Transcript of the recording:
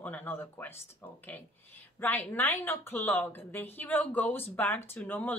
On another quest. Okay. Right, 9 o'clock. The hero goes back to normal.